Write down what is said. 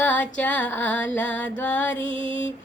आला द्वारी.